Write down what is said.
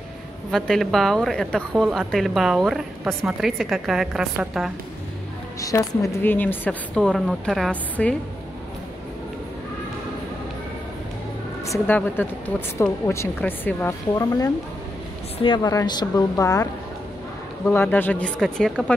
В отель Баур, это холл отель Баур. Посмотрите, какая красота. Сейчас мы двинемся в сторону террасы. Всегда вот этот вот стол очень красиво оформлен. Слева раньше был бар. Была даже дискотека по